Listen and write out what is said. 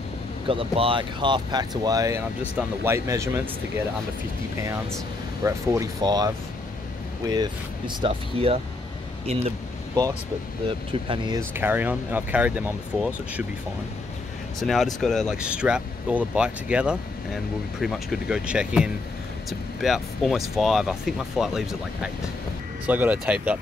Got the bike half packed away, and I've just done the weight measurements to get it under 50 pounds. We're at 45 with this stuff here in the box, but the two panniers carry on, and I've carried them on before, so it should be fine. So now I just got to like strap all the bike together and we'll be pretty much good to go check in. It's about almost 5. I think my flight leaves at like 8. So I got it taped up.